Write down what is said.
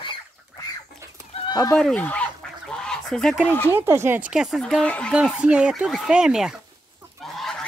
Olha o barulhinho. Vocês acreditam, gente, que essas gansinhas aí é tudo fêmea?